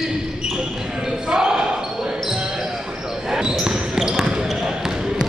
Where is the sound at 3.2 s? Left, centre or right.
Centre.